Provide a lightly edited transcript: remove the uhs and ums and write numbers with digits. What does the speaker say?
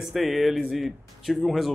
Testei eles e tive um resultado.